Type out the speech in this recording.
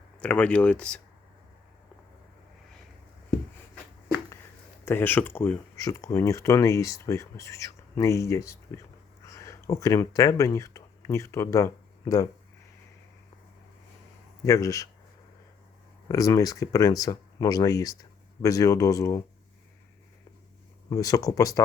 Треба ділитися. Та я шуткую, шуткую, ніхто не їсть твоїх мисочок. Не їдять твоїх мисочок. Окрім тебе, ніхто. Ніхто, да. Як же ж з миски принца можна їсти без його дозволу? Високопоставлений.